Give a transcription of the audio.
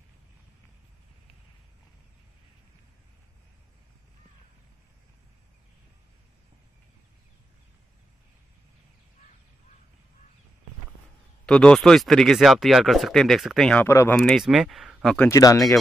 तो दोस्तों इस तरीके से आप तैयार कर सकते हैं। देख सकते हैं यहाँ पर अब हमने इसमें कंची डालने के